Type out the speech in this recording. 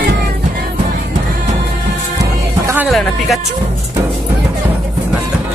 कहाँ गेला ना पिकाचू?